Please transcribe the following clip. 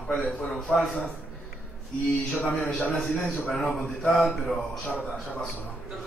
Cuales fueron falsas. Y yo también me llamé a silencio para no contestar, pero ya pasó, ¿no?